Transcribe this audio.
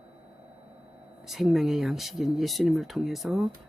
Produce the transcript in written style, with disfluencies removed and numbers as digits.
생명의 양식인 예수님을 통해서.